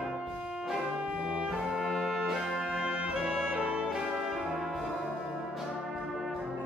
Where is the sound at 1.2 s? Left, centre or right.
Centre.